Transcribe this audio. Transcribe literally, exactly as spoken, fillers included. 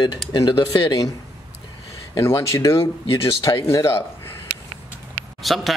Into the fitting, and once you do, you just tighten it up. Sometimes